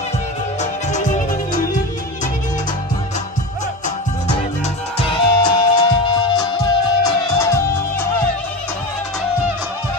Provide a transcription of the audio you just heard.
(no speech)